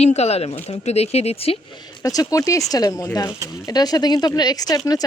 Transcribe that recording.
Cream কালারের মধ্যে আমি একটু দেখিয়ে দিচ্ছি। এটা হচ্ছে কোটি স্টাইলের মধ্যে। আর এটার সাথে কিন্তু আপনার এক্সট্রা আপনার।